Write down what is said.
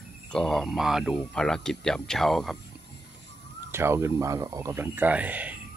ก็มาดูภารกิจยามเช้าครับ เช้าขึ้นมาก็ออกกำลังกาย